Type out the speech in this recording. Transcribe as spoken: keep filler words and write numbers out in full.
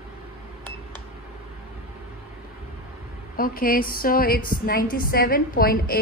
Okay, so it's ninety-seven point eight.